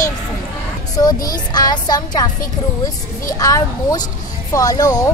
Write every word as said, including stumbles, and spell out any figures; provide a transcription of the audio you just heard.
Painful. So these are some traffic rules we are most follow.